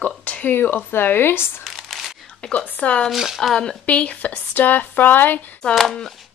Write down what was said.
Got two of those. I got some beef stir fry, some